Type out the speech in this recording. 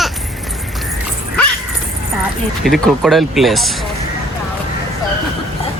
ఇది crocodile place.